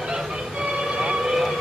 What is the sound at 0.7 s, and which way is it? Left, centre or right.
Vehicle, right.